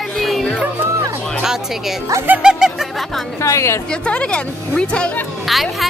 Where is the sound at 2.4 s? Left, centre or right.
Centre.